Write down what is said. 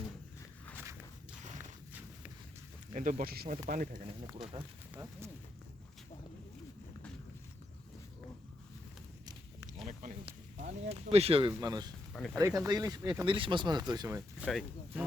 কিন্তু বর্ষার সময় তো পানি থাকে না এখানে পুরোটা। হ্যাঁ? অনেক পানি। পানি একদম বেশি হবে মানুষ। পানি। আর এখান থেকে ইলিশ মাছ মারা তো ওই সময়। তাই।